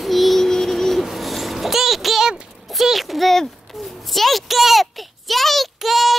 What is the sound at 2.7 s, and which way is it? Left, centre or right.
Speech, centre.